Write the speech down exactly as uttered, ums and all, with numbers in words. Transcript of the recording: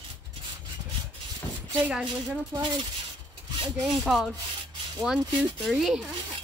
Hey guys, we're gonna play a game called One, Two, Three.